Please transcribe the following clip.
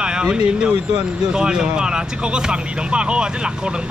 云林路一段66号。 200啦，这箍阁送你200块啊，这6箍200。